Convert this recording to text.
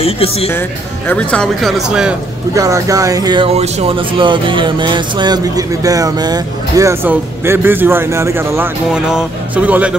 You can see, man, every time we come to Slam, we got our guy in here always showing us love in here, man. Slamz be getting it down, man. Yeah, so they're busy right now. They got a lot going on. So we're gonna let them.